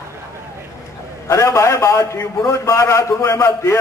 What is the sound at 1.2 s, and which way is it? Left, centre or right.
A man's voice, left.